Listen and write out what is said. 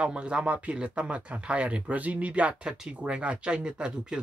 တောင်ပံကစားသမားဖြစ်လည်းသတ်မှတ်ခံထားရတယ်။ ဘရာဇီးနည်းပြထက်တီကိုယ်တိုင်ကကြိုက်နှစ်သက်သူဖြစ်။